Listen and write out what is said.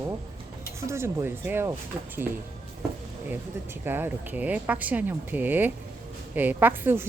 후드 좀 보여주세요. 후드티. 예, 후드티가 이렇게 박시한 형태의, 예, 박스.